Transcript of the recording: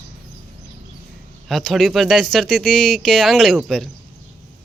હથોડી ઉપર દાજ ચડતી હતી કે આંગળી ઉપર?